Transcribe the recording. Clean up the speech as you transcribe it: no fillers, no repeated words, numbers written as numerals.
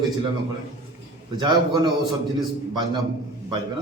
গেছিলাম ওখানে। তো যাই হোক, ওখানে ও সব জিনিস বাজনা বাজবে না।